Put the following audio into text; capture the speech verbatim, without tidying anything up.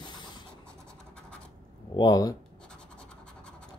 Wallet.